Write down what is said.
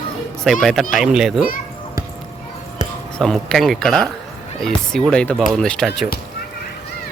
So ఇప్పుడైతే time లేదు. So ముఖ్యంగా ఇక్కడ ఈ శివుడు అయితే బాగుంది స్టాచ్యూ.